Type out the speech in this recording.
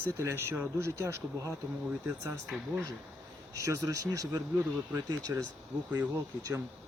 Спасителя, що дуже тяжко багатому увійти в Царство Боже, що зручніше верблюдові пройти через вухо іголки, чим